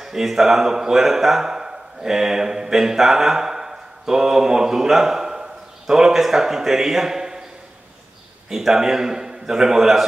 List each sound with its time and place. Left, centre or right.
0.0 s a man's voice: centre
8.5 s a man's voice: centre